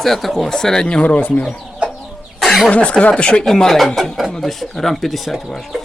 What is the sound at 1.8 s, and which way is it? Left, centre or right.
Chicken, right.